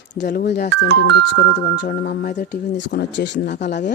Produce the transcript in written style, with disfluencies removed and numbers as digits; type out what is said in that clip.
జలుబులు చేస్తే ఏంటి వినిపించుకోరు. ఇదిగోండి చూడండి, మా అమ్మ అయితే టిఫిన్ తీసుకొని వచ్చేసింది నాకు. అలాగే.